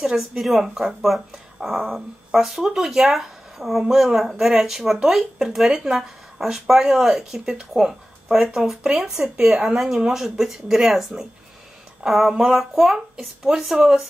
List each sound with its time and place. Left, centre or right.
0.0 s speech: centre
9.2 s speech: right
9.8 s speech: centre